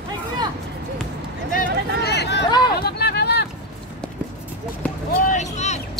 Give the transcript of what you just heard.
Hawak lang, hawak!